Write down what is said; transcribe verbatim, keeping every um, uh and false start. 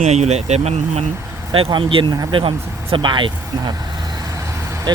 นื่อยอยู่แหละ แต่มันมันได้ความเย็นนะครับ ได้ความสบายนะครับ ได้